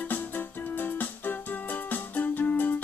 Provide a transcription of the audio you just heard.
(no speech)